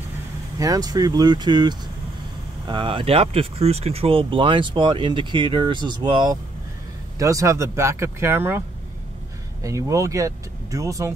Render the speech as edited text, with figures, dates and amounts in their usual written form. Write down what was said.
Hands-free Bluetooth, adaptive cruise control, blind spot indicators as well. Does have the backup camera, and you will get dual zone.